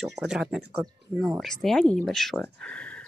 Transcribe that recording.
Квадратное такое, ну, расстояние небольшое.